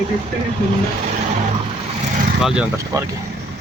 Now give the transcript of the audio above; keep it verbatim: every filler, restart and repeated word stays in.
Call చేయడం కస్టమర్కి.